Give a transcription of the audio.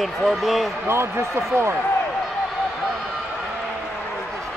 And 4 blue? No, just the 4.